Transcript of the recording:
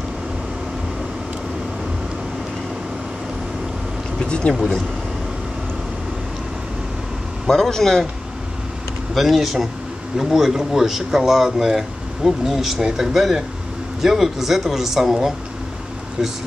Кипятить не будем. Мороженое в дальнейшем, любое другое, шоколадное, клубничное и так далее, делают из этого же самого. То есть